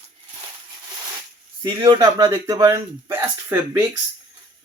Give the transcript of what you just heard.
সিলিওটা আপনারা দেখতে পারেন, বেস্ট ফেব্রিক্স।